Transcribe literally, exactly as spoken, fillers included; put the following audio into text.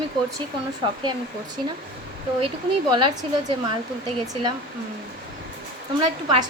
আমি করছি, কোনো শখে আমি করছি না। তো এটুকুনি বলার ছিল যে মাল তুলতে গেছিলাম। তোমরা একটু পাশে।